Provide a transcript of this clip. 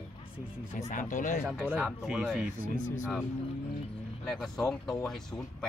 440 ให้สามตัวเลย ให้สามตัวเลย ให้สามตัวเลย 440 ครับ แล้วก็สองตัวให้